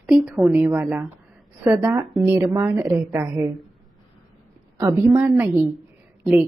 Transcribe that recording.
स्थित होने वाला, सदा निर्माण रहता है। अभिमान नहीं।